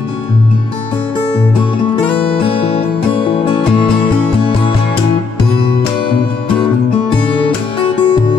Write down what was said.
(no speech)